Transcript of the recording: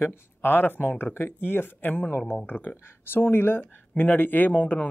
RF mount இருக்குது, EFMனு ஒரு mount இருக்குது. சோனியில் முன்னாடி ஏ மவுண்ட்னு.